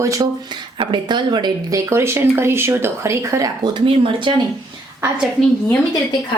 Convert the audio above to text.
છો. આપણે તલ વડે ડેકોરેશન કરીશું. તો ખરેખર આ કોથમીર મરચાંની આ ચટણી નિયમિત રીતે.